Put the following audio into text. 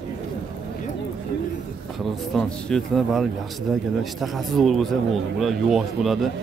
Qirg'iziston shvedlar baribir yaxshida akalar, ishtahasi zo'r bo'lsa bo'ldi. Bular yuvosh bo'ladi.